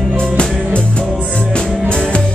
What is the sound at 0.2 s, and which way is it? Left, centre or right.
Music, left.